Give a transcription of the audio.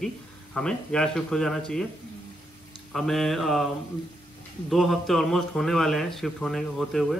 कि हमें यहाँ शिफ्ट हो जाना चाहिए। हमें 2 हफ्ते ऑलमोस्ट होने वाले हैं शिफ्ट होते हुए।